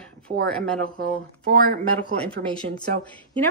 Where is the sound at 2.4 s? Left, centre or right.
Right.